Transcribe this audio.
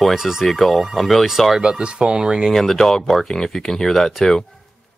Points is the goal. I'm really sorry about this phone ringing and the dog barking, if you can hear that too.